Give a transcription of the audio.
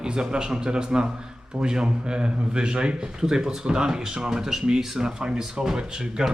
I zapraszam teraz na poziom wyżej. Tutaj pod schodami jeszcze mamy też miejsce na fajny schowek czy.